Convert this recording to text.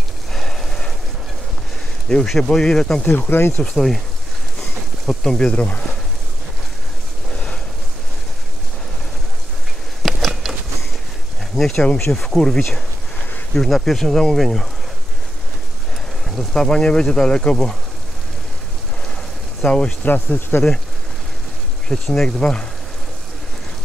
Ja już się boję, ile tam tych Ukraińców stoi pod tą Biedrą. Nie chciałbym się wkurwić już na pierwszym zamówieniu. Dostawa nie będzie daleko, bo całość trasy 4,2.